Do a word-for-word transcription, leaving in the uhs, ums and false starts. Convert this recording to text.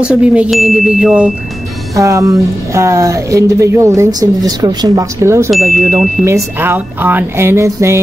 Also be making individual um, uh, individual links in the description box below so that you don't miss out on anything.